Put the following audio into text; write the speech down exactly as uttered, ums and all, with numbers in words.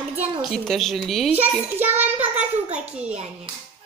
Какие-то желейки. Сейчас я вам покажу, какие они.